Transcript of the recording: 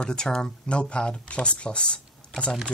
The term Notepad++, as I'm doing.